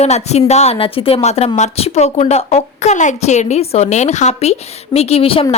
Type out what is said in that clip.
నచ్చిందా? నచ్చితే మాత్రం మర్చిపోకుండా ఒక్క లైక్ చేయండి. సో నేను హ్యాపీ. మీకు ఈ విషయం.